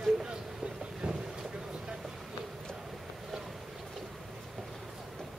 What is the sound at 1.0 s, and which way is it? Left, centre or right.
Boat, right.